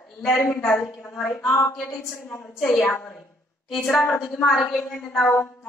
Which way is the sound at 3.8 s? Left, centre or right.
Left.